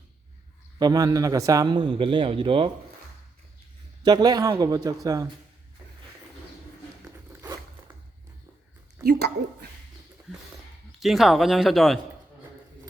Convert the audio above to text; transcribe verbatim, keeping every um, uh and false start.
ประมาณนั้นน่ะก็สามมื้อก็แล้วอยู่ดอก จักและเฮาก็บ่จักสร้าง อยู่เก่า กินข้าวกันยังซะจอย